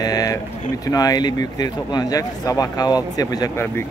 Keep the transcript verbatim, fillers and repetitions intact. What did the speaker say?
Ee, bütün aile büyükleri toplanacak. Sabah kahvaltısı yapacaklar büyük.